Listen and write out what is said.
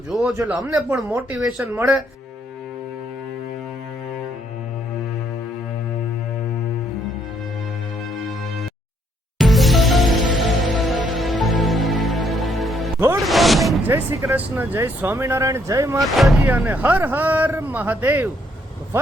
જોવો છો એટલે અમને પણ મોટિવેશન મળે. ગુડ મોર્નિંગ, જય શ્રી કૃષ્ણ, જય સ્વામિનારાયણ, જય માતાજી અને હર હર મહાદેવ.